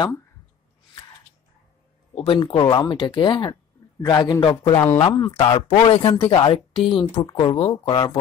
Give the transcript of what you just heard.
Open করলাম, এটাকে drag and drop করে আনলাম। তারপর এখান থেকে আরেকটি ইনপুট করব, করার পর।